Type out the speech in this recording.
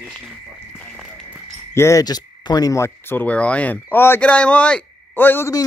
Yeah, just point him like sort of where I am. Oh, g'day, mate. Oi, look at me.